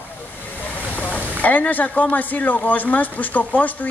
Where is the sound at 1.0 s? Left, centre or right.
Left.